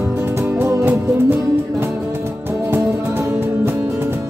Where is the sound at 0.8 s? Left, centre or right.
Right.